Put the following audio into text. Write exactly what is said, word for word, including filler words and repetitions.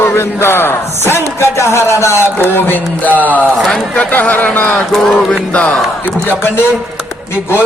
గోవింద. సంకటహరణ గోవింద. సంకటహరణ గోవింద. ఇప్పుడు చెప్పండి మీ.